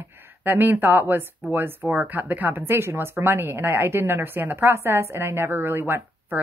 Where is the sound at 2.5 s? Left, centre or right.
Right.